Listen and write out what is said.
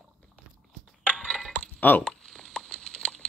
Oh.